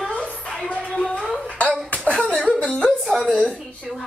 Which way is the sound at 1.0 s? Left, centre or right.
Centre.